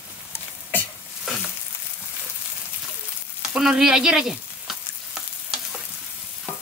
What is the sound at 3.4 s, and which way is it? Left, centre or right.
Frying, centre.